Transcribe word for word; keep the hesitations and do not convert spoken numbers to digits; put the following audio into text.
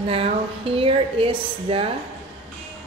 Now, here is the